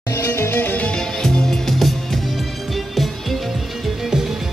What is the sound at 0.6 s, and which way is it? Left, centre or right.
Music, left.